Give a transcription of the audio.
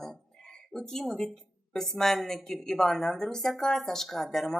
Утім, від письменників Івана Андрусяка, Сашка.